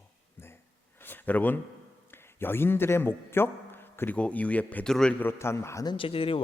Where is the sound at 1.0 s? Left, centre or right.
Left.